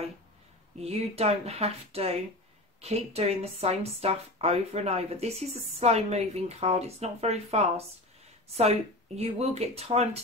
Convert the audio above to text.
You don't have to keep doing the same stuff over and over. This is a slow moving card. It's not very fast. So you will get time to